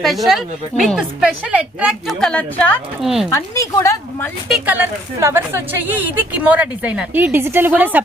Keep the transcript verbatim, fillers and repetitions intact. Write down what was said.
Special with special attractive colour chart. అన్ని కూడా multi colour flowers వచ్చాయి. ఇది కిమోరా డిజైనర్. ఈ డిజిటల్ కూడా.